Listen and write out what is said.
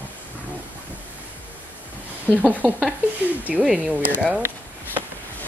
No, what are you doing, you weirdo?